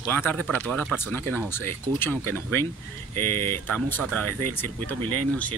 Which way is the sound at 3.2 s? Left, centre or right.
Right.